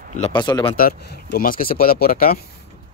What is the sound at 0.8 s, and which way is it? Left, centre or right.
Speech, left.